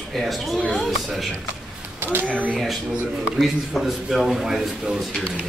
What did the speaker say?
Passed earlier this session. Kind of rehash a little bit of the reasons for this bill and why this bill is here today.